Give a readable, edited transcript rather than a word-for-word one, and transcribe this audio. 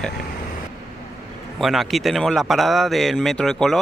Bueno, aquí tenemos la parada del metro de Colón.